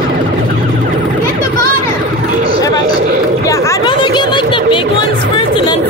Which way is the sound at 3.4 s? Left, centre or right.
Centre.